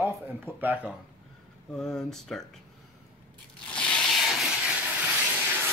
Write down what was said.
Off and put back on. And start.